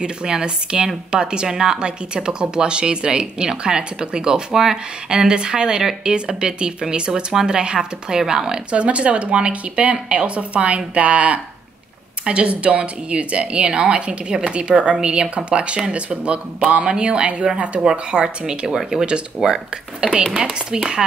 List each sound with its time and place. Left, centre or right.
0.0 s speech: right
1.5 s speech: centre
1.8 s speech: right
5.3 s speech: right
8.7 s speech: right
17.7 s speech: right
18.8 s speech: centre